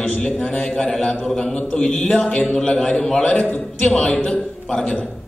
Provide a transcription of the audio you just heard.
ക്നാനായക്കാരല്ലാത്തവർക്ക് അംഗത്വം ഇല്ല എന്നുള്ള കാര്യം വളരെ കൃത്യമായിട്ട് പറഞ്ഞതാണ്.